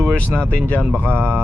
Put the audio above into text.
Viewers natin dyan, baka